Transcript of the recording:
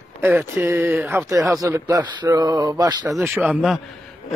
Evet, haftaya hazırlıklar başladı şu anda.